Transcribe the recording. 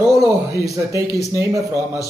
Barolo is take its name from a